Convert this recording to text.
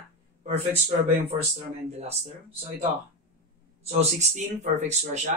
Perfect square ba yung first term and the last term? So, ito. So, 16, perfect square siya.